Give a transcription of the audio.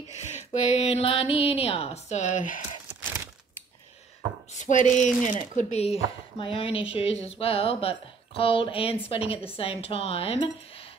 We're in La Nina, so sweating, and it could be my own issues as well, but cold and sweating at the same time.